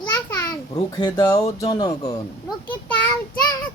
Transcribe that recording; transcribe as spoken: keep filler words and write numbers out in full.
রুখে দাও জনগণ। রুখে দাও।